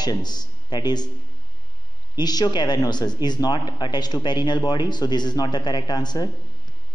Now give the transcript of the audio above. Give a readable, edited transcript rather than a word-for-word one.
That is, ischiocavernosus is not attached to perineal body, so this is not the correct answer.